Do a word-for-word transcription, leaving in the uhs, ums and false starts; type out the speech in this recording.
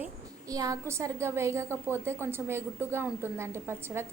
ఈ ఆకు సరిగ్గా వేగకపోతే కొంచెం ఎగుటుగా ఉంటుందండి పచ్చడి.